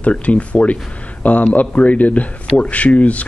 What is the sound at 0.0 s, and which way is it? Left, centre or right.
Speech, left.